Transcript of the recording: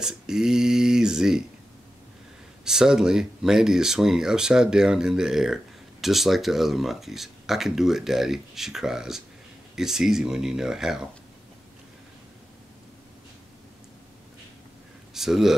Easy. Suddenly, Mandy is swinging upside down in the air, just like the other monkeys. I can do it, Daddy, she cries. It's easy when you know how. So the